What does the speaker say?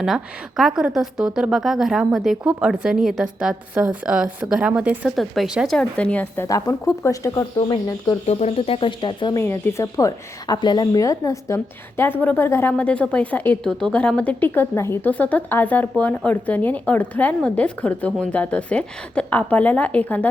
का करत असतो? तर बघा, घरामध्ये खूप अडचणी येत असतात, घरामध्ये सतत पैशाच्या अडचणी असतात. आपण खूप कष्ट करतो, मेहनत करतो, परंतु त्या कष्टाचं मेहनतीचं फळ आपल्याला मिळत नसतं. त्याचबरोबर घरामध्ये जो पैसा येतो तो घरामध्ये टिकत नाही, तो सतत आजारपण, अडचणी आणि अडथळ्यांमध्येच खर्च होऊन जात असेल तर आपल्याला एखादा